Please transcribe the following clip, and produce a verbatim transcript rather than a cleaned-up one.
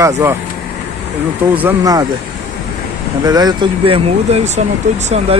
Ó, eu não tô usando nada. Na verdade eu tô de bermuda e só não tô de sandália.